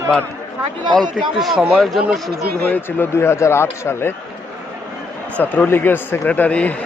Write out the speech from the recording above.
But অল্প একটু সময়ের জন্য সুযোগ হয়েছিল 2008 সালে। ছাত্রলীগের সেক্রেটারি।